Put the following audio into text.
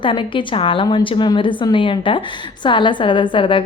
తనకి చాలా మంచి మెమరీస్ ఉన్నాయంట. సో అలా సరదా సరదాగా.